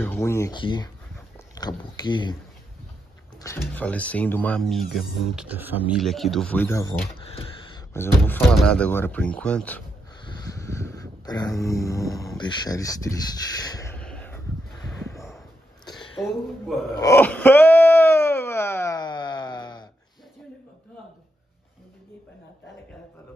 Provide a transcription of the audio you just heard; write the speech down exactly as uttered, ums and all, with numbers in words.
Ruim aqui, acabou que falecendo uma amiga muito da família aqui, do vô e da avó. Mas eu não vou falar nada agora por enquanto, pra não deixar eles tristes. Oba! Oba! Já tinha levantado. Eu liguei pra Natália que ela falou.